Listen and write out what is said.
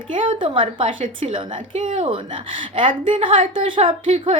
কেউ তোমার পাশে ছিল না, কেউ না। একদিন হয়তো সব ঠিক হয়ে।